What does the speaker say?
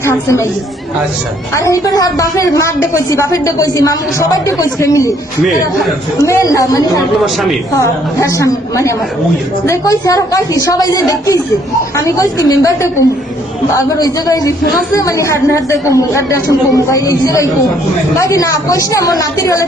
থাকছে মাইয়ে। আচ্ছা। আর এইবার হাত বাপের মার দে কইছি, বাপের দে কইছি, মামু সবাই দে কইছি, ফ্যামিলি। মেয়ে? মেয়ের না, মানে তোমার স্বামী? হ্যাঁ, স্বামী, মানে আমার যে কইছে। আর কইছি সবাই যে দেখতেছে, আমি কইছি মেম্বারটা কম, আবার ওই জায়গায় রিফোন আছে, মানে হাত হাত দিয়ে কমু, হাত আসন কমু ভাই, এই জায়গায় কমু। বাকি না কইস না, আমার নাতির বেলা।